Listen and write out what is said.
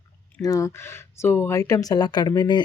So items ಎಲ್ಲ ಕಡಿಮೆನೇ.